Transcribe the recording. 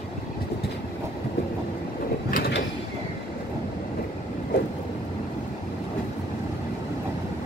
(no speech)